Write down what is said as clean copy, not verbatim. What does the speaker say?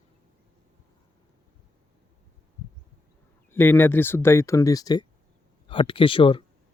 लेण्याद्रीसुद्धा इथून दिसते. हटकेश्वर.